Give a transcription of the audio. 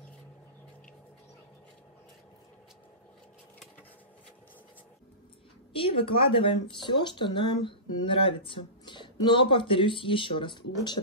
И выкладываем все, что нам нравится. Но, повторюсь еще раз, лучше